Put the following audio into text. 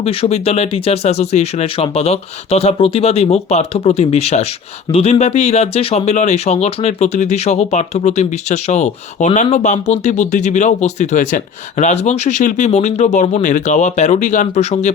বিশ্ববিদ্যালয় টিচার্স অ্যাসোসিয়েশনের সম্পাদক তথা প্রতিবাদী মুখ পার্থপ্রতিম বিশ্বাস। দুদিনব্যাপী এই রাজ্যে সম্মেলনে সংগঠনের প্রতিনিধি সহ পার্থপ্রতিম বিশ্বাস সহ অন্যান্য বামপন্থী বুদ্ধিজীবীরা উপস্থিত হয়েছেন। রাজবংশী শিল্পী মনীন্দ্র বর্মনের গাওয়া প্যারোডি গান প্রসঙ্গে।